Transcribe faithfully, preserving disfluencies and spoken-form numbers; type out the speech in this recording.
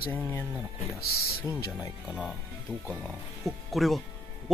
ぜんえんならこれ安いんじゃないかな。どうかな。お、これは。